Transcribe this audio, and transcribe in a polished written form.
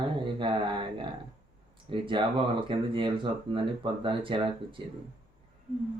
ఇక జాబ్ ఒకళ్ళ కింద చేయాల్సి వస్తుందని పొద్దాక చిరాకు వచ్చేది.